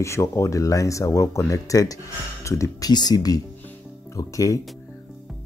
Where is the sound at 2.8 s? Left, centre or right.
Left.